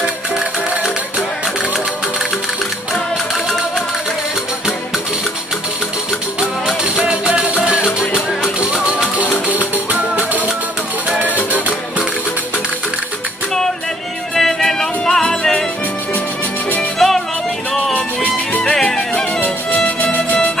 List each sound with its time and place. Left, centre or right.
6.8 s music: centre
9.8 s music: right
14.3 s music: centre
17.0 s music: centre
17.9 s music: left
18.6 s music: centre